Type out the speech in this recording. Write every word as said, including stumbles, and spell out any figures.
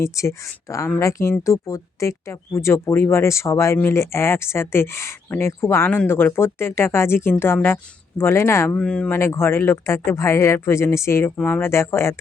নিচ্ছে। তো আমরা কিন্তু প্রত্যেকটা পুজো পরিবারের সবাই মিলে একসাথে মানে খুব আনন্দ করে প্রত্যেকটা কাজই কিন্তু আমরা, বলে না, মানে ঘরের লোক থাকতে বাইরের আর প্রয়োজন নেই, সেই রকম আমরা দেখো এত।